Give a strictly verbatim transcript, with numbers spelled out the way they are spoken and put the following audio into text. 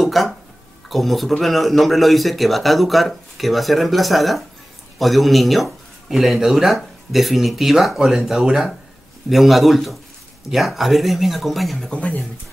Caduca, como su propio nombre lo dice, que va a caducar, que va a ser reemplazada, o de un niño, y la dentadura definitiva o la dentadura de un adulto. ¿Ya? A ver, ven, ven, acompáñame, acompáñame.